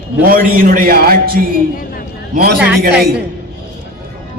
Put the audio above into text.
மோடியினுடைய ஆட்சி மோசடிகளை.